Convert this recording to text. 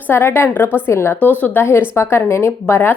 सारा dandruff असेल ना, तो सुद्धा हेअर स्पा करण्याने बराच.